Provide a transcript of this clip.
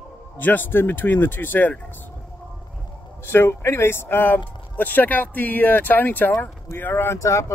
Just in between the two Saturdays. So anyways, let's check out the timing tower. We are on top.